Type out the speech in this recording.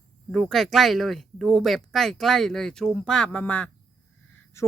ดูใกล้ๆเลย ดูแบบใกล้ๆเลยซูมภาพมา